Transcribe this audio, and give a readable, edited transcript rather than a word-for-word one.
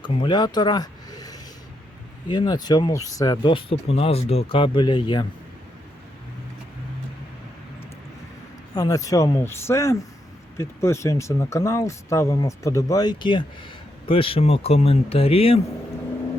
Акумулятора. І на цьому все. Доступ у нас до кабеля є. А на цьому все. Підписуємося на канал, ставимо вподобайки, пишемо коментарі.